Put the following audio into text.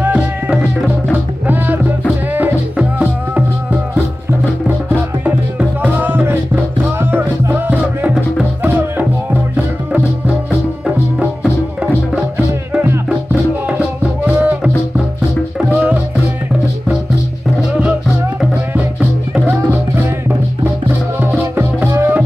At the station. I feel sorry, sorry, sorry, sorry for you. Hey, now, people all over the world. Love train, love train, love train. People all over the world.